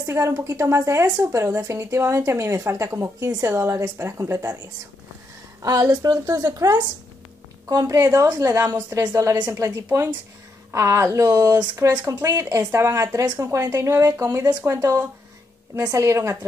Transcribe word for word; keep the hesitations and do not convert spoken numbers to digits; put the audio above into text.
Investigar un poquito más de eso, pero definitivamente a mí me falta como quince dólares para completar eso. Uh, los productos de Crest, compré dos, le damos tres dólares en Plenty Points. Uh, los Crest Complete estaban a tres con cuarenta y nueve, con mi descuento me salieron a tres.